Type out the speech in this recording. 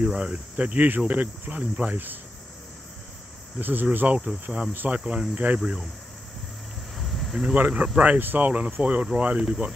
Road, that usual big flooding place. This is a result of Cyclone Gabrielle. And we've got a brave soul in a four-wheel drive who got